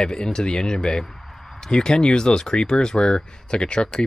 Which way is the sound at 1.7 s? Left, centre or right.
Left.